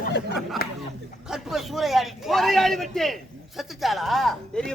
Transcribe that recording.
கற்பை சூறையாடி சூறையாடி விட்டேன். செத்துட்டாளா? தெரியும்.